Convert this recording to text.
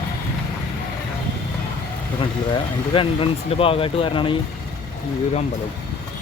കണ്ടില്ലേ, അതിന്റെ ഒരു എൻട്രൻസിന്റെ ഭാഗമായിട്ട് വരണാണെങ്കിൽ ഈ ഒരു അമ്പലം.